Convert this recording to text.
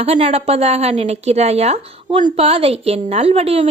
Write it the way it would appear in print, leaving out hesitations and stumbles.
நடப்பதாக நினைக்கிறாயா? உன் பாதை என்னால் வடிவமை.